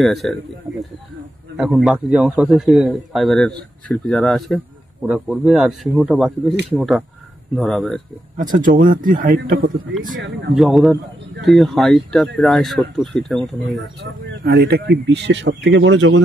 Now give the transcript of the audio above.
গেছে আর কি। এখন বাকি যে অংশ আছে সে ফাইবারের শিল্পী যারা আছে ওরা করবে, আর সিংহটা বাকি রয়েছে, সিংহটা ধরাবে আর কি। আচ্ছা, জগদ্ধাত্রী হাইটটা কত থাকছে? জগদ্ধাত্রী হাইটটা প্রায় 70 ফিটের মতন হয়ে যাচ্ছে। আর এটা কি বিশ্বের সব থেকে বড় জগদ্ধাত্রী?